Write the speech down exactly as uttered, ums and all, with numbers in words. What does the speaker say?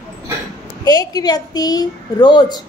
એક વ્યક્તિ રોજ.